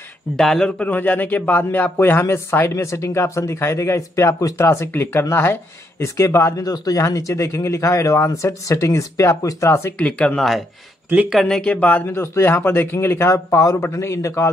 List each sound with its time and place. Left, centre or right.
0.4 s speech: centre
0.7 s a man's voice: centre; by 6.6 s left
6.6 s speech: left
9.7 s speech: left
9.9 s speech: centre
11.4 s speech: centre
12.1 s a man's voice: left